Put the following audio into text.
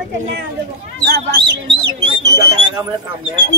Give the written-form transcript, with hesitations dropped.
पूजा करेगा मुझे काम में।